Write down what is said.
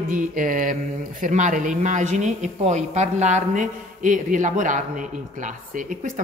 Di fermare le immagini e poi parlarne e rielaborarne in classe. E questa